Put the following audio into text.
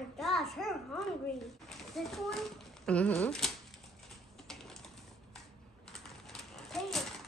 Gosh, I'm hungry. This one? Mm-hmm. Hey.